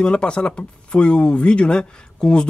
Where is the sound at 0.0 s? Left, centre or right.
Left.